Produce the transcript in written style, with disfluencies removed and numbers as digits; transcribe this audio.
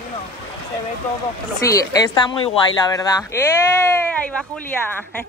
Se ve todo. Sí, está muy guay, la verdad. ¡Eh! Ahí va Julia.